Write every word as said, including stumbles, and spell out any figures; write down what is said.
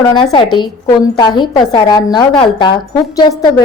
बनवण्यासाठी कोणताही पसारा न घालता खूप जास्त वेळ.